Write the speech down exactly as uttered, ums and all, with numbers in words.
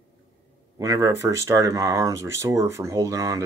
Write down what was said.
Whenever I first started, my arms were sore from holding on to